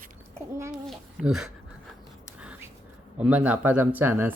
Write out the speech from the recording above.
그냥 엄마는 아빠 닮지 않았어?